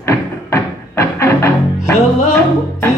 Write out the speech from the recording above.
Hello.